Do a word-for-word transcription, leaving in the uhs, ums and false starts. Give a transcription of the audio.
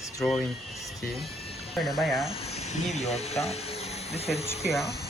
Strolling City. Böyle bayağı New York'ta dışarı çıkıyor.